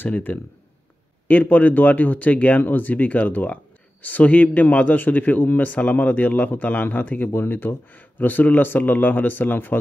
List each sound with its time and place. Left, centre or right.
0.0 s a man's voice: left